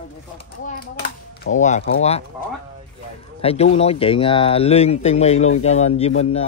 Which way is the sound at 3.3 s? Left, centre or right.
Centre.